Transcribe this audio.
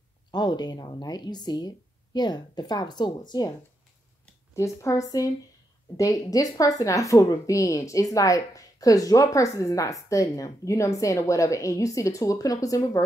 All day and all night. You see it. Yeah, the Five of Swords. Yeah. This person out for revenge. It's like, because your person is not studying them. You know what I'm saying? Or whatever. And you see the Two of Pentacles in reverse.